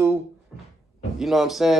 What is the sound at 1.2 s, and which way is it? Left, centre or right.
Speech, centre.